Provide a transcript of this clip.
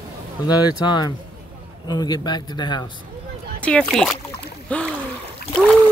Another time when we get back to the house. To your feet.